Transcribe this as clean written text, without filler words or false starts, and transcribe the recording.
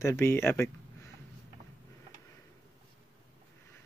That'd be epic.